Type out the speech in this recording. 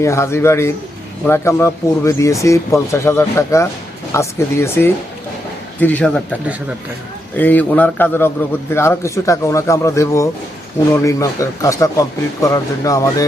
হাজিবাড়ির ওনাকে আমরা পূর্বে দিয়েছি 50,000 টাকা, আজকে দিয়েছি 30,000 টাকা। 30,000 টাকা। এই ওনার কাজের অগ্রগতি থেকে আরও কিছু টাকা ওনাকে আমরা দেব পুনর্নির্মাণ কাজটা কমপ্লিট করার জন্য। আমাদের।